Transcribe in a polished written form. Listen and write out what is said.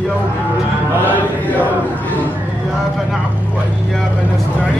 يوم الدين. إياك نعبد وإياك نستعين.